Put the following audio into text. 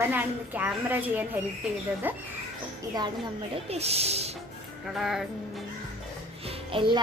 അവനാണ് ഇന്ന് ക്യാമറ ചെയ്യാൻ ഹെൽപ്പ് ചെയ്തത്. ഇതാണ് നമ്മുടെ ഡിഷ്. എല്ലാ